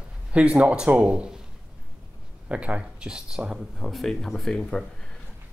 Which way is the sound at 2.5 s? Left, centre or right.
Right.